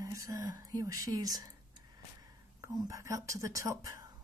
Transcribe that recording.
He or she's gone back up to the top.